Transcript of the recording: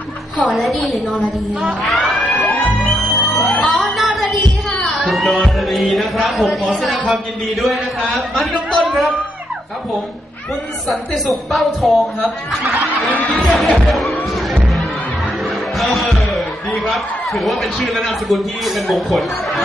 หอระดีหรือนรดีคะ อ๋อนรดีค่ะ คุณนรดีนะครับ ผมขอแสดงความยินดีด้วยนะครับ มาที่น้องต้นครับ ครับผม คุณสันติสุขเป้าทองครับ เออดีครับ ถือว่าเป็นชื่อและนามสกุลที่เป็นมงคล